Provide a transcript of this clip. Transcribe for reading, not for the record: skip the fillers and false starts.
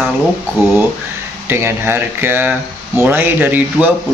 Logo dengan harga mulai dari 20